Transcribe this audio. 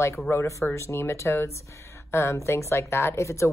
Like rotifers, nematodes, things like that. If it's a